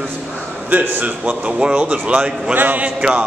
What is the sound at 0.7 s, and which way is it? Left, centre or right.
A man's voice, right.